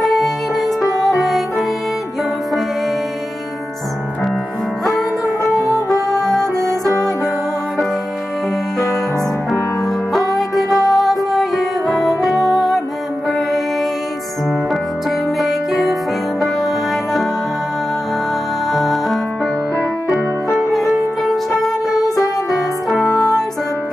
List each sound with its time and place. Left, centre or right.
0.0 s music: centre
4.8 s music: centre
6.7 s music: left
10.3 s music: centre
14.7 s music: centre
18.7 s music: centre